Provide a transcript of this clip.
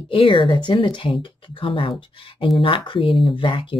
Air that's in the tank can come out and you're not creating a vacuum.